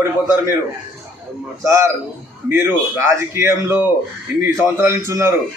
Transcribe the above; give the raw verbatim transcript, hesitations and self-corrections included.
ఓడిపోతారు మీరు. సార్, మీరు రాజకీయంలో ఇన్ని సంవత్సరాల నుంచి ఉన్నారు.